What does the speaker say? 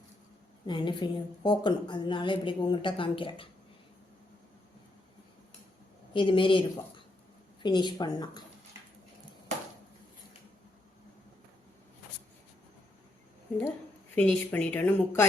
நான் என்ன கோக்கணும், அதனால இப்படி உங்கள்கிட்ட காமிக்கிறேன். இதுமாரி இருக்கும் ஃபினிஷ் பண்ணால். இந்த ஃபினிஷ் பண்ணிட்டோன்னா முக்கால்.